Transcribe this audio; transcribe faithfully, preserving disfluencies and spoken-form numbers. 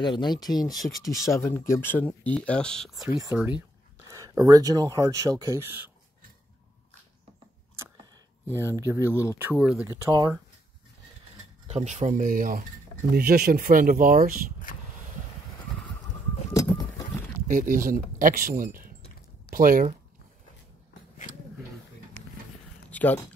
I got a nineteen sixty-seven Gibson E S three thirty, original hard shell case. And give you a little tour of the guitar. Comes from a uh, musician friend of ours. It is an excellent player. It's got